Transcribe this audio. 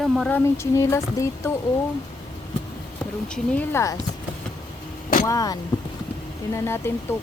Maraming tsinelas dito, oh. Merong tsinelas. One. Tingnan natin to.